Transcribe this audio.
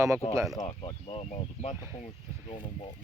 Мама куплена. Так. Мама мала документа повністю часокровно.